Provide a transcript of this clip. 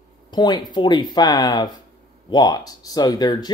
0.45 watts. So they're